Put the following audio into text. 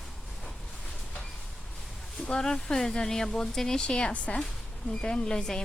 ঘরর প্রয়োজনীয় বউত জিনিসই আছে, কিন্তু লই যাই।